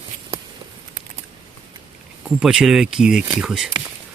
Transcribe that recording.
Купа черв'яків якихось.